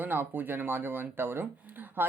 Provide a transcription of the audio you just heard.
ನಾವು ಪೂಜೆಯನ್ನು ಮಾಡುವಂಥವರು.